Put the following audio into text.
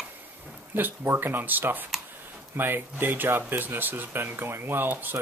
Just working on stuff. My day job business has been going well, so.